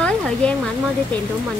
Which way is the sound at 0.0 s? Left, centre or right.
Centre.